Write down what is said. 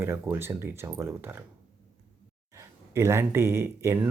మీరు ఆ గోల్స్ని రీచ్ అవ్వగలుగుతారు. ఇలాంటి ఎన్నో.